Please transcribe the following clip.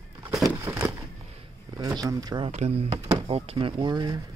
As I'm dropping Ultimate Warrior.